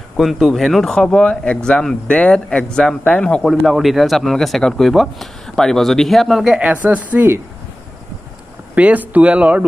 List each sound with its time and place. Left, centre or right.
0.2 s speech: centre; by 3.4 s left
3.4 s speech: centre
6.6 s speech: right
8.7 s speech: right